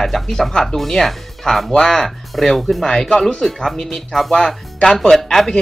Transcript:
จากที่สัมผัสดูเนี่ยถามว่าเร็วขึ้นไหมก็รู้สึกครับนิดๆครับว่าการเปิดแอปพลิเค